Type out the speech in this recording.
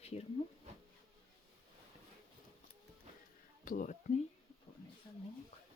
Фірма. Плотний, повний замок.